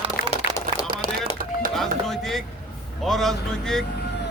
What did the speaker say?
আমাদের রাজনৈতিক, অরাজনৈতিক।